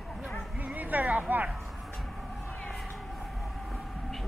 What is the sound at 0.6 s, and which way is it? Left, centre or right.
Music, right.